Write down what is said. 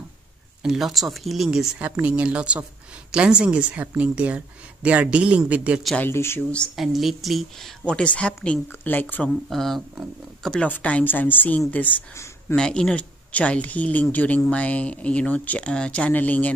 And lots of healing is happening and lots of cleansing is happening there. They are dealing with their child issues. And lately, what is happening, like from a couple of times, I'm seeing this inner child healing during my, channeling. And